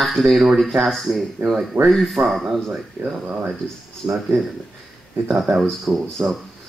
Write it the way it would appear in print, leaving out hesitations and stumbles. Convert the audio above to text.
After they had already cast me, they were like, "Where are you from?" I was like, "Yeah, well, I just snuck in." And they thought that was cool. So.